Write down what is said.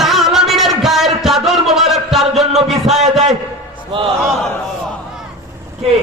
আলামিনের গায়ের চাদর মোবারক তার জন্য বিছায় দেয়। কে?